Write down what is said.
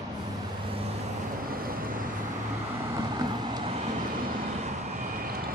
(no speech)